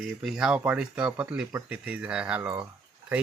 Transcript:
પછી હાવ પાડીશ તો પતલી પટ્ટી થઈ જાય. હાલો. થઈ.